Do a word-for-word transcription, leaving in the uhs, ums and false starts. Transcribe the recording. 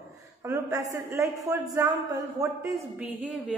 हम लोग पैसे, like for example, what is behaviour?